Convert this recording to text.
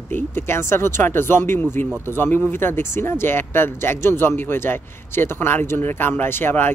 দিই। তো ক্যান্সার হচ্ছে একটা জম্বি মুভির মতো। জম্বি মুভিটা দেখছি না যে একজন জম্বি হয়ে যায়, সে তখন আরেকজনের কামড়ায়, সে আবার।